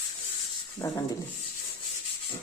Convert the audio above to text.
ഇതാ കണ്ടില്ലേ?